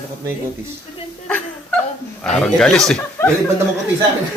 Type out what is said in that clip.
Dapat may kutis. Parang galis eh. Yan yung banda mo kutis ha.